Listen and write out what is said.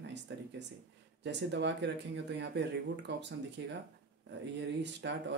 इस तरीके से। जैसे दबा के रखेंगे तो यहाँ पे रिबूट का ऑप्शन दिखेगा, ये रीस्टार्ट। और।